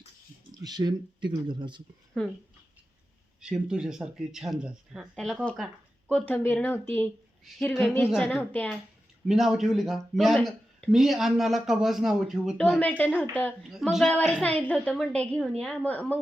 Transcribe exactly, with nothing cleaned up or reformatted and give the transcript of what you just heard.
Same तिकडे जरा असं. हम्म. सेम तुझ्यासारखे छान झालते. हा, त्याला खोका कोथंबीर नव्हती, हिरव्या मिरच्या खरपूस झालते. नव्हत्या. मी नाव ठेवली का? मी अन्न मी अन्नाला कवाच नाव ठेवत नाही. टोमॅटो नव्हतं. मंगळवारी सांगितलं होतं मंडे घेऊन या, म-.